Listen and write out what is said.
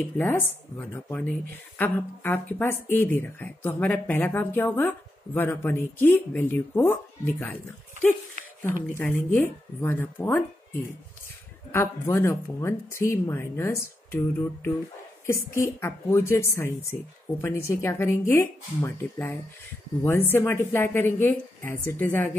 Plus 1 upon a। अब आपके पास ए दे रखा है, तो हमारा पहला काम क्या होगा, 1 अपॉन ए की वैल्यू को निकालना। ठीक, तो हम निकालेंगे 1 अपॉन ए। अब 1 upon 3 minus 2 root 2, इसकी अपोजिट साइन से ऊपर नीचे क्या करेंगे, मल्टीप्लाई। 1 से मल्टीप्लाई करेंगे, as it is आ गया।